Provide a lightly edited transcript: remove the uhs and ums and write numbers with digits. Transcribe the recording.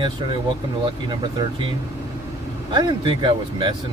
Yesterday, welcome to lucky number 13. I didn't think I was messing.